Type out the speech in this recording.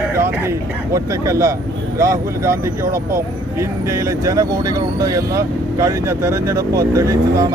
ഗാന്ധി ഒറ്റയ്ക്കല്ല, രാഹുൽ ഗാന്ധിക്കോടൊപ്പം ഇന്ത്യയിലെ ജനകോടികളുണ്ട് എന്ന് കഴിഞ്ഞ തെരഞ്ഞെടുപ്പ് തെളിയിച്ചതാണ്.